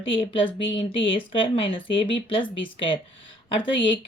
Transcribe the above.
A plus B into A square minus AB plus B square. அடுத்து ஏ.